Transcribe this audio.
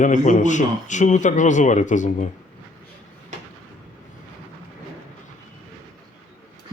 Я не понял, Уйобуй нахуй. що ви так розговорюєте зі мною?